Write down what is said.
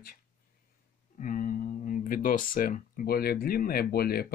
Видосы более длинные, более.